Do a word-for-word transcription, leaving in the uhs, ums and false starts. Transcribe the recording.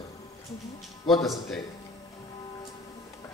What does it take?